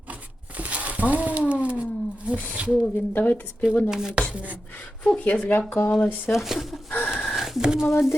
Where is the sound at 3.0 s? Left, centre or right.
Left.